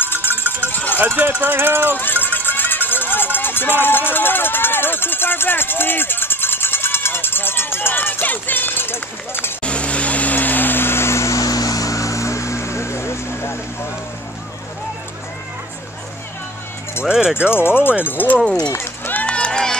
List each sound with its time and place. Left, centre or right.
0.0 s cowbell: left
0.9 s speech: right
2.0 s music: left
9.6 s vehicle: centre; by 13.6 s left
17.0 s speech: centre
17.5 s speech: left
18.4 s speech: centre
18.7 s run: left
19.2 s run: centre